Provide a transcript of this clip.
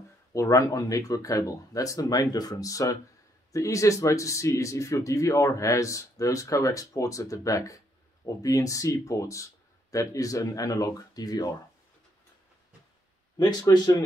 will run on network cable. That's the main difference. So the easiest way to see is if your DVR has those coax ports at the back or BNC ports, that is an analog DVR. Next question.